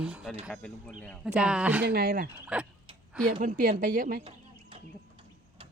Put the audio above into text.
ตอนนี้กลายเป็นลุงพลแล้ว จ้า เป็นยังไงล่ะ เปลี่ยนเพิ่นเปลี่ยนไปเยอะไหม?